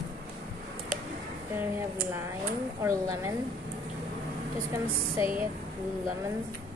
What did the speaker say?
Then we have lime or lemon. Just gonna say it, lemon.